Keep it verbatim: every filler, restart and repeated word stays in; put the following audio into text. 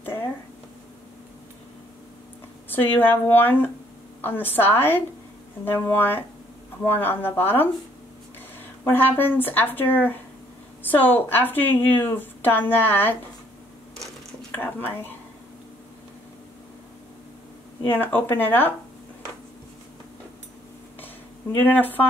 There. So you have one on the side and then one, one on the bottom. What happens after, so after you've done that, grab my, you're gonna open it up and you're gonna find